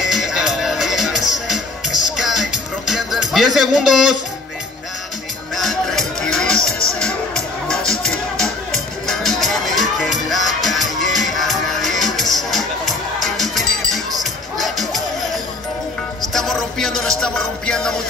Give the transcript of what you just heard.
10 segundos. Estamos rompiendo, no estamos rompiendo.